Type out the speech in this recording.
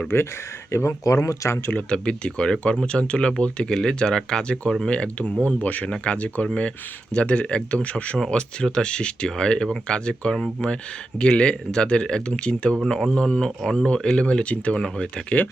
করবে এবং কর্মচাঞ্চলতা বৃদ্ধি করে। কর্মচাঞ্চলতা বলতে গেলে যারা কাজে কর্মে একদম মন বসে না, কাজে কর্মে যাদের একদম সবসময় অস্থিরতার সৃষ্টি হয় এবং কাজে কর্মে গেলে যাদের একদম চিন্তাভাবনা অন্য অন্য অন্য এলোমেলো চিন্তাভাবনা হয়ে থাকে।